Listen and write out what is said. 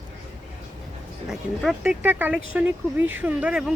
দেখেন প্রত্যেকটা কালেকশনই খুবই সুন্দর এবং